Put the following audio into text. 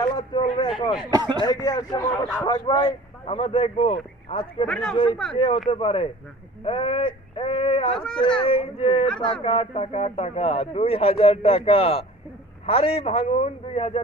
খেলা চলবে এখন। এগিয়ে আসছে মোহাম্মদ সোহাগ ভাই, আমরা দেখবো আজকের বিজয়ী কে হতে পারে। এই এই আসছে, এই যে টাকা টাকা টাকা, 2000 টাকা। হাড়ি ভাঙুন 2000।